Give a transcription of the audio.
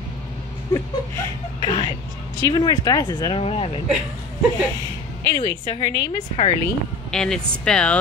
God, she even wears glasses. I don't know what happened. Yeah. Anyway, so her name is Harlei, and it's spelled